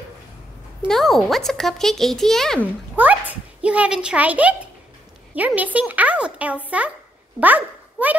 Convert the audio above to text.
No, what's a cupcake ATM? What? You haven't tried it? You're missing out, Elsa. Bug, why